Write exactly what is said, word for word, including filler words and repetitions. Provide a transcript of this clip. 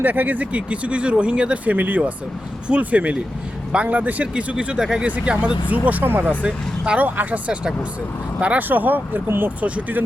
দেখা গেছে কি কিছু কিছু রোহিঙ্গাদের ফ্যামিলিও আছে, ফুল ফ্যামিলি। বাংলাদেশের কিছু কিছু দেখা গেছে কি আমাদের যুব সমাজ আছে, তারাও আসার চেষ্টা করছে। তারা সহ এরকম মোট ছয়ষট্টি জন।